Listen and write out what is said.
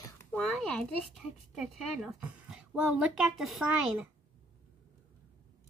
Why? I just touched the turtle. Well, look at the sign.